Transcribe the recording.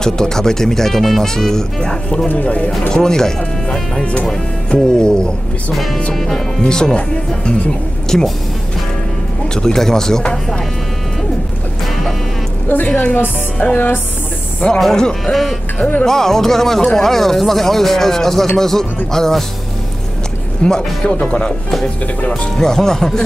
ちょっと食べてみたいと思います。ほろ苦いや。ほろ苦い。内臓や。おお。味噌の、味噌の、うん。肝。ちょっといただきますよ。いただきます。ありがとうございます。あ、おいしい。あ、お疲れ様です。どうもありがとうございます。すみません。お疲れ様です。ありがとうございます。うまい。京都から駆けつけてくれました。いや、そんな。